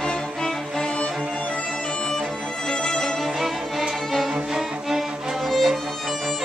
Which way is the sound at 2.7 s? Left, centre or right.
Left.